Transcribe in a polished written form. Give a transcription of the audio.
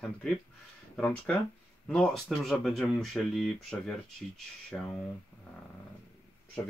Hand grip, rączkę. No, z tym, że będziemy musieli przewiercić się.